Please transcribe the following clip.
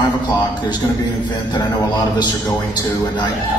5 o'clock, there's going to be an event that I know a lot of us are going to, and I